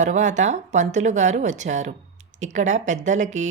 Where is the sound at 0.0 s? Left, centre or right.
Right.